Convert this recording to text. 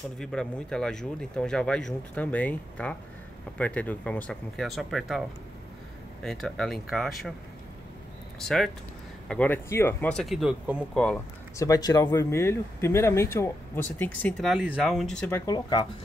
Quando vibra muito, ela ajuda, então já vai junto também, tá? Aperta aí, Doug, pra mostrar como que é. É só apertar, ó. Entra, ela encaixa, certo? Agora aqui, ó, mostra aqui, Doug, como cola. Você vai tirar o vermelho. Primeiramente, você tem que centralizar onde você vai colocar.